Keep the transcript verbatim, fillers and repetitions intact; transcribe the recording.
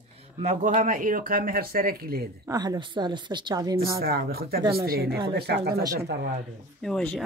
ما گو همه ایرو کمی هر سرکی لید. أهلا وسهلا سر شعبي مهات. الساعة خدتها بستريني خدتها قطعة الراجل. يوجي.